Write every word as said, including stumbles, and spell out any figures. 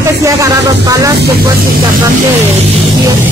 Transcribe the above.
Que sí ha agarrado palas, que fue su capaz que sí.